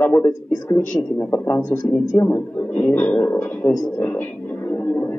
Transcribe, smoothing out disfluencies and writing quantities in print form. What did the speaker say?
Работать исключительно под французские темы, и, то есть.